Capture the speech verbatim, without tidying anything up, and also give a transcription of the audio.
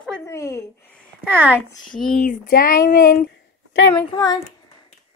With me. Ah, jeez, Diamond. Diamond, come on.